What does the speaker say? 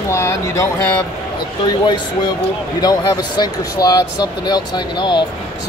Line, you don't have a three-way swivel, you don't have a sinker slide, something else hanging off.